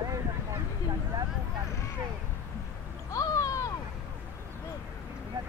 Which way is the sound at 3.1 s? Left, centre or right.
Left.